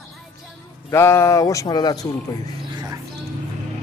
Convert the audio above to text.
دا وشمره، دا څو روپۍ دي؟